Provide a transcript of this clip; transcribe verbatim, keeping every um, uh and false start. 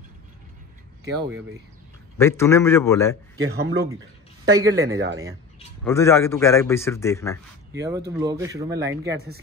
क्या हो गया भाई? भाई तूने मुझे बोला है कि हम लोग टाइगर लेने जा रहे हैं और तो जाके तू कह रहा है भाई सिर्फ देखना है। यार वो तुम लोगों के शुरू में लाइन कैट से।